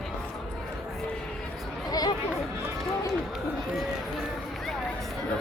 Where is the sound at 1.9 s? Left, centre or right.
Left.